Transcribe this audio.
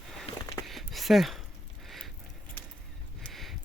Все.